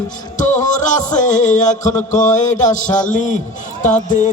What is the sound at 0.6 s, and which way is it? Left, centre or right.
A man's voice, left.